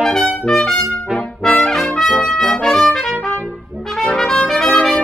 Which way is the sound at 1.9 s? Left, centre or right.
Centre.